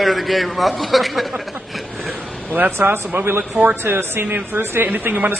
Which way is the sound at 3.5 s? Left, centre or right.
Right.